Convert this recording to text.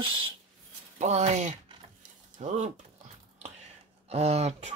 By